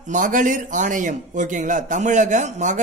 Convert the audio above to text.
மகளிர் ஆணையம். ஓகேங்களா? தமிழக